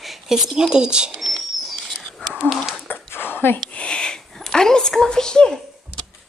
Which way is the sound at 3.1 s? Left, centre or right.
Left.